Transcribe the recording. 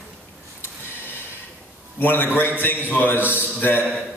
One of the great things was that